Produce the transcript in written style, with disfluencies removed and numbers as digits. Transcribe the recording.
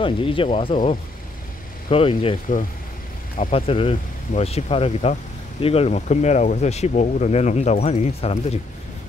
이제 와서 그 아파트를 뭐 18억이다 이걸 뭐 급매라고 해서 15억으로 내놓는다고 하니 사람들이.